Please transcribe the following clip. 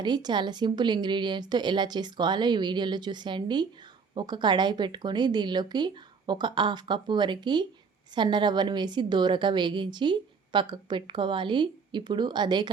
మరి చాలా సింపుల్ ఇంగ్రీడియంట్స్తో ఎలా చేసుకోవాలో ఈ వీడియోలో చూసేయండి. ఒక కడాయి పెట్టుకొని దీనిలోకి ఒక హాఫ్ కప్పు వరకు సన్న రవ్వను వేసి దోరగా వేగించి పక్కకు పెట్టుకోవాలి. ఇప్పుడు అదే